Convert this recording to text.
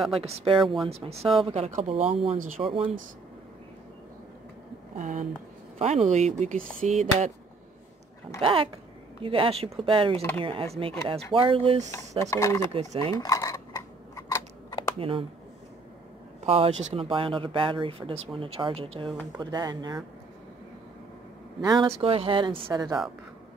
Got like a spare ones myself. I got a couple long ones and short ones. And finally, we can see that on the back, you can actually put batteries in here as make it as wireless. That's always a good thing. You know, probably just gonna buy another battery for this one to charge it to and put that in there. Now let's go ahead and set it up.